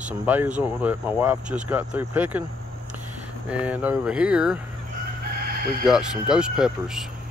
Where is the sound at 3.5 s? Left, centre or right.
Centre.